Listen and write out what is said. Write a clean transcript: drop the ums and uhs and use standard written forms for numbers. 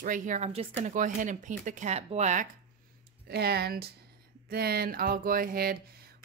Right here, I'm just going to go ahead and paint the cat black, and then I'll go ahead